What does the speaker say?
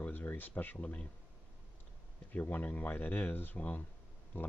Was very special to me. If you're wondering why that is, well, let